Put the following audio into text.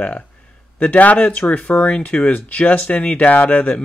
The data it's referring to is just any data that